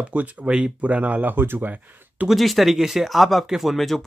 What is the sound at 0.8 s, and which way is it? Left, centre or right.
Speech, right.